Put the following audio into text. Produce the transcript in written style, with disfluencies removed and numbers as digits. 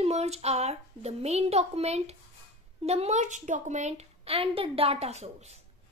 Merge are the main document, the merge document, and the data source.